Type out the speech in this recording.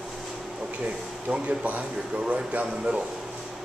Okay, don't get behind her. Go right down the middle.